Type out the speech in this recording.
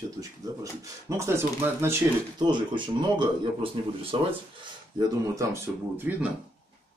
Все точки, да, прошли. Ну, кстати, вот на черепе тоже их очень много. Я просто не буду рисовать. Я думаю, там все будет видно.